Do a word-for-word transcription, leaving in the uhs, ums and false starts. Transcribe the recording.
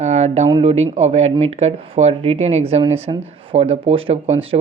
Downloading of admit card for written examination for the post of constable.